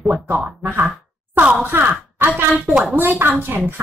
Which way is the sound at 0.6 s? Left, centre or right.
Right.